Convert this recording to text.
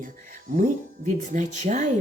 Ми відзначаємо.